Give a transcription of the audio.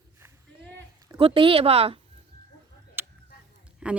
กุฏิบ่ อัน